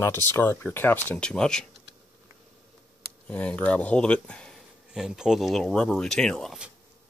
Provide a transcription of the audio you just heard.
Not to scar up your capstan too much. And grab a hold of it and pull the little rubber retainer off.